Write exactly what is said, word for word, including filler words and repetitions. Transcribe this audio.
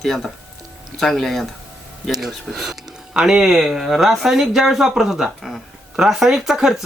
ते आता चांगले आहे आता गेल्या वर्षीपेक्षा. आणि रासायनिक ज्यावेळेस वापरत होता, हां. रासायनिकचा खर्च.